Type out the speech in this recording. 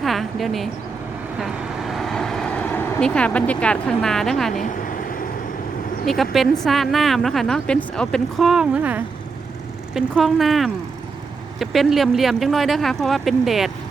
ค่ะ เดี๋ยวนี้ ค่ะ นี่ค่ะ บรรยากาศข้างหน้านะคะนี่ นี่ก็เป็นสระน้ำนะคะเนาะเป็นคลองนะคะ เป็นคลองน้ำ จะเป็นเหลี่ยมๆจังน้อยเด้อค่ะ เพราะว่าเป็นแดด